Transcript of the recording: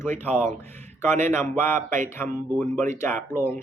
ถ้วยทอง ก็แนะนำว่าไปทำบุญบริจาคโลง